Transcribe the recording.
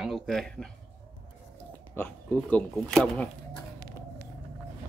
Ok. Rồi cuối cùng cũng xong ha.